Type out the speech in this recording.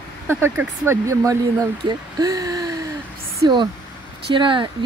Как в свадьбе Малиновки. Все. Вчера.